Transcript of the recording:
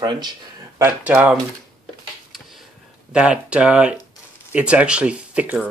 French, but that it's actually thicker.